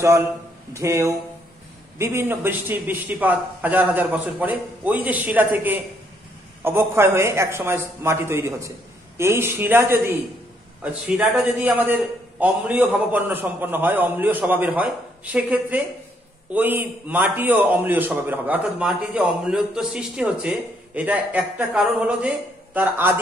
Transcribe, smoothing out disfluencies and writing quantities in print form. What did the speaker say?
জল, ঢেউ, বিভিন্ন বৃষ্টিপাত হাজার হাজার বছর পরে ওই যে শিলা থেকে অবক্ষয় হয়ে এক সময় মাটি তৈরি হচ্ছে। এই শিলাটা যদি আমাদের অম্লীয় ভাবাপন্ন সম্পন্ন হয়, অম্লীয় স্বভাবের হয়, সেক্ষেত্রে ওই মাটিও অম্লীয় স্বভাবের হবে। অর্থাৎ মাটি যে অম্লীয়ত্ব সৃষ্টি হচ্ছে, এটা একটা কারণ হলো যে তার আদি।